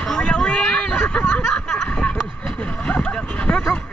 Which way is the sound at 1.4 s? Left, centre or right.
Centre.